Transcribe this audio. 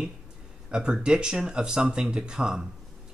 A prediction of something to come.